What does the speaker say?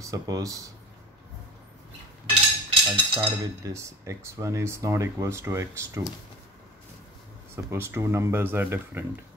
Suppose I'll start with this, x1 is not equals to x2. Suppose two numbers are different.